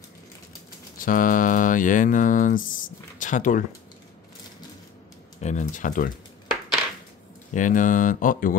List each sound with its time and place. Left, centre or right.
0.9 s speech: left
5.4 s speech: left
7.5 s speech: left